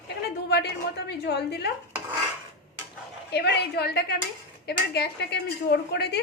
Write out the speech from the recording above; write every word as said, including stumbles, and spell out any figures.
এখানে দু বাটির মতো আমি জল দিলাম। এবার এই জলটাকে আমি এবার গ্যাসটাকে আমি জোর করে দিয়ে।